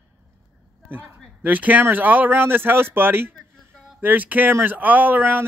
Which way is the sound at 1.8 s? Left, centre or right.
Right.